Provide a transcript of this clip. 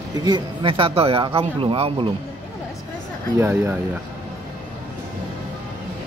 Iki Nesa ya, kamu belum, aku belum. Ini espresso. Iya.